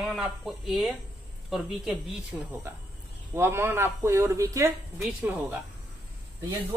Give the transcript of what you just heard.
मान आपको ए और बी के बीच में होगा, वह मान आपको ए और बी के बीच में होगा। तो ये दो।